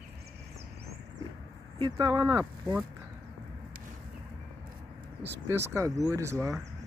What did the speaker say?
E tá lá na ponta os pescadores lá.